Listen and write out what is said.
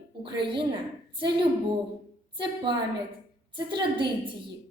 Україна — це любов, це пам'ять, це традиції.